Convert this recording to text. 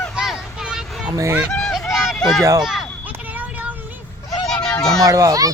અમે પ્રજા જમાડવા.